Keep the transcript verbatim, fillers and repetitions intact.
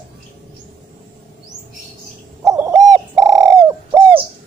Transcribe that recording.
(no speech)